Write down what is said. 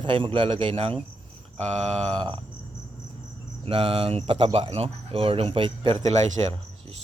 Tayo maglalagay ng pataba, no, or ng fertilizer.